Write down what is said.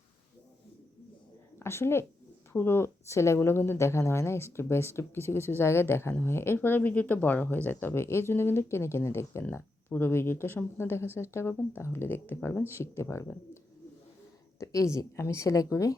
আসলে পুরো সেলাইগুলো কিন্তু দেখানো হয় না, step by step কিছু কিছু জায়গায় দেখানো হয়, এরপরে ভিডিওটা বড় হয়ে যায়। তবে এই জন্য কিন্তু টেনে টেনে দেখবেন না, পুরো ভিডিওটা সম্পূর্ণ দেখার চেষ্টা করবেন, তাহলে দেখতে পারবেন, শিখতে পারবেন। তো এই যে আমি সেলাই করে